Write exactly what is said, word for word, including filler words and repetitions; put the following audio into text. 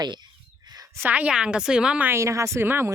สายยางก็ซื้อมาใหม่นะคะซื้อมามื้อ